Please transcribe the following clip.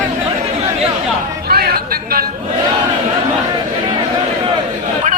முறையெழுத்துங்கள்.